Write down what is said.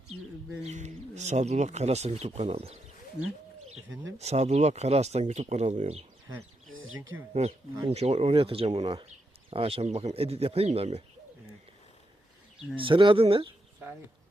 Ben Sadullah Karaaslan YouTube kanalı. Efendim? Sadullah Karaaslan YouTube kanalı diyorum. He, sizinki mi? Hı. Şimdi oraya atacağım ona. Akşam bakayım edit yapayım da bir. Evet. Senin adın ne? Salih.